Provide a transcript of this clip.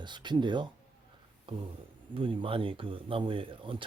숲인데요. 그 눈이 많이 그 나무에.